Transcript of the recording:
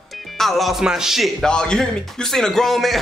I lost my shit, dog. You hear me? You seen a grown man?